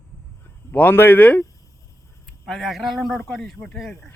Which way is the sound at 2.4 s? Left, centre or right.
Centre.